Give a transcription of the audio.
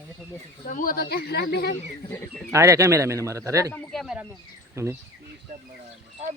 તો હું હતો કેમેરામેન. આ રહ્યા કેમેરામેન અમારા હતા, રેડી. હું કેમેરામેન. અને?